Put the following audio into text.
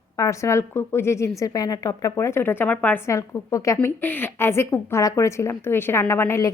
Personal cook, ওই যে জিন্সের প্যান্ট আর টপটা পরে আছে, ওটা হচ্ছে আমার পার্সোনাল কুক। ওকে আমি as a cook ভাড়া করেছিলাম, তো এসে রান্নাবান্নায় লেগে।